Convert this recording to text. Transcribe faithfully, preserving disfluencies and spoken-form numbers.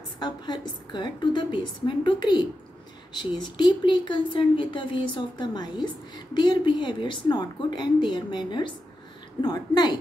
Up her skirt to the basement to creep. She is deeply concerned with the ways of the mice, their behaviors not good and their manners not nice.